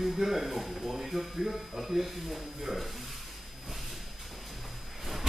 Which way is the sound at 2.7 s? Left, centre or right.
Centre.